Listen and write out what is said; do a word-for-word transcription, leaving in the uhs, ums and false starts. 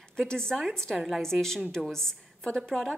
The desired sterilization dose for the product.